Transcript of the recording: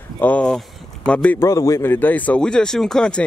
My big brother with me today, so we just shooting content.